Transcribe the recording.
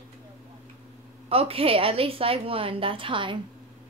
Okay, at least I won that time.